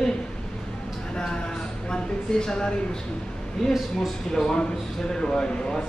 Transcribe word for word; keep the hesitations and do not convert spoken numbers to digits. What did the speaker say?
Ada one fifty salary muskila. Yes, muskila one fifty salary why?